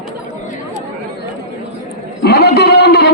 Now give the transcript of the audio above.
మొదటి రౌండ్.